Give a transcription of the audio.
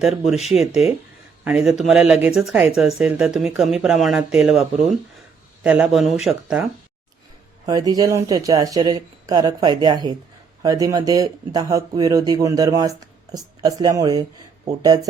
तर बुरशी येते आणि जर तुम्हाला लगेचच खायचं असेल तर तुम्ही कमी प्रमाणात तेल वापरून त्याला बनवू शकता. हळदीच्या लोणच्याचे आश्चर्यकारक फायदे आहेत. हळदीमध्ये दाहक विरोधी गुणधर्म असल्यामुळे पोटाचा.